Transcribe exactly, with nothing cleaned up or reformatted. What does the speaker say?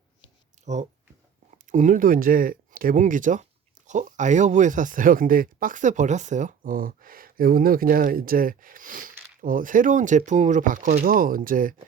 어, 오늘도 이제 개봉기죠. 허, 아이허브에 샀어요. 근데 박스 버렸어요. 어, 오늘 그냥 이제 어, 새로운 제품으로 바꿔서 이제.